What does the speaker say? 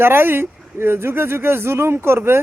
যারাই যুগে যুগে জুলুম করবে।